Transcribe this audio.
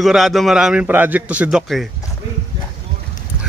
Sigurado maraming project to si Doc eh.